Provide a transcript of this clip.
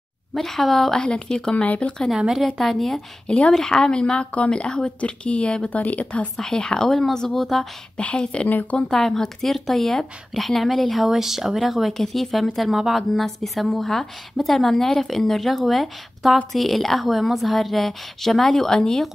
مرحبا واهلا فيكم معي بالقناة مرة تانية. اليوم رح اعمل معكم القهوة التركية بطريقتها الصحيحة أو المضبوطة، بحيث انه يكون طعمها كتير طيب، ورح نعمل لها وش أو رغوة كثيفة مثل ما بعض الناس بيسموها. مثل ما بنعرف انه الرغوة بتعطي القهوة مظهر جمالي وانيق.